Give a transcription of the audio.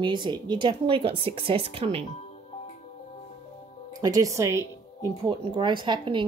Music. You definitely got success coming. I do see important growth happening.